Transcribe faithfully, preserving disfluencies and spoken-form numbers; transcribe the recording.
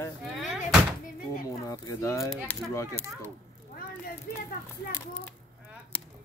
Pour mon entrée d'air du Rocket Stove. Ouais, on l'a vu, elle est partie là-bas.